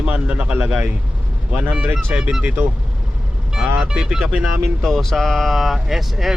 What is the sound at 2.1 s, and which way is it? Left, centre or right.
Speech, centre.